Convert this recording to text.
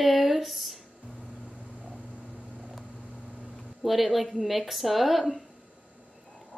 This. Let it like mix up.